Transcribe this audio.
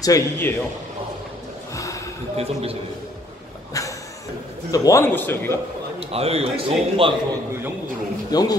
제가 2기예요. 대선배시네요. 진짜 뭐 하는 곳이죠, 여기가? 아, 여기 영웅반 그 영국으로. 영국.